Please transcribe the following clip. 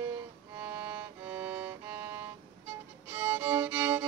(no speech)